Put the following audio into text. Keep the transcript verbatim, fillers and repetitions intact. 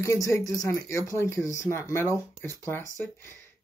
You can take this on an airplane because it's not metal, it's plastic.